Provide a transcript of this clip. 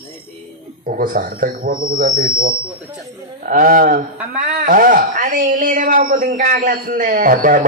ఒక్కోసారి తగ్గిపోతుంది, ఒక్కోసారి లేచిపోతుంది. అమ్మా, అది ఏం లేదే బాబు, కొద్దిగా ఇంకా ఆకలేస్తుంది. అబ్బా.